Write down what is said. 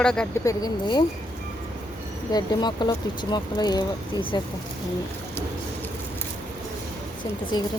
కూడా గడ్డి పెరిగింది. గడ్డి మొక్కలు, పిచ్చి మొక్కలు ఏవో తీసేస్తాను. చింత చిగురు.